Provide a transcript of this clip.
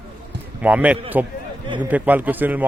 Muhammed top bugün pek varlık gösterir.